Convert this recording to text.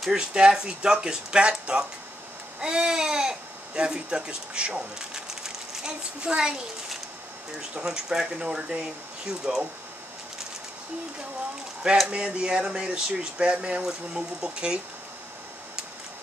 Here's Daffy Duck as Bat Duck. Daffy Duck is showing it. It's funny. Here's the Hunchback of Notre Dame, Hugo. Hugo. Batman, the animated series, Batman with removable cape.